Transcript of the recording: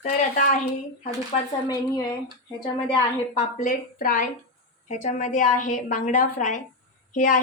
तर आता आहे हा दुपारचा मेन्यू आहे. ह्याच्यामध्ये आहे पापलेट फ्राय, ह्याच्यामध्ये आहे बांगडा फ्राय, हे आहे.